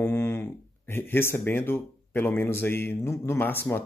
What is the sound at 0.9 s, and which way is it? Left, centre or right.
Speech, left.